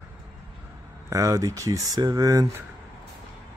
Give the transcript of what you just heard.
Audi Q7.